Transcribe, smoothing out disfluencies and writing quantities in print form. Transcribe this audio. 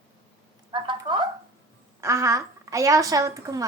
Отаку? Ага, а я ще отаку.